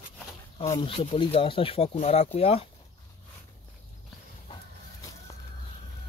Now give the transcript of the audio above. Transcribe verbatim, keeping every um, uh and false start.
Am săpăliga asta și fac un arac cu ea.